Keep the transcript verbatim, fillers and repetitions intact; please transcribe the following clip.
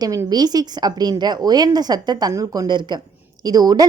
Vitamin B six அப்படின்ற உயர்ந்த சத்தை தன்னுள் கொண்டிருக்கு. இது உடல்.